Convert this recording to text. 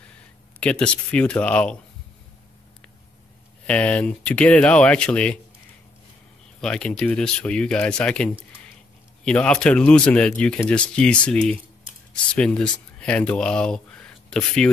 Get this filter out. And to get it out, actually, if I can do this for you guys, I can, you know, after loosening it, you can just easily spin this handle out. The filter.